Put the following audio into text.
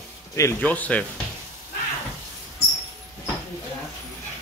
El Joseph.